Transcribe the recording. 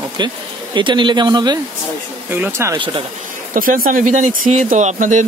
ওকে, এটা নিলে কেমন হবে? এগুলো হচ্ছে 250 টাকা। তো ফ্রেন্ডস আমি বিদায় নিচ্ছি। তো আপনাদের।